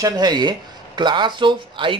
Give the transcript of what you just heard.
है ये, class of I.